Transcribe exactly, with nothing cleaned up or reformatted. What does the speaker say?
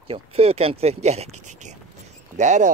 Jó, fölkente, gyere kicsikém. Gyere.